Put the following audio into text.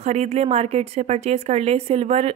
ख़रीद ले, मार्केट से परचेज़ कर ले। सिल्वर।